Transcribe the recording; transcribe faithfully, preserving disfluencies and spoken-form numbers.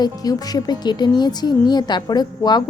Cube শেপে কেটে নিয়েছি, নিয়ে তারপরে কোয়া।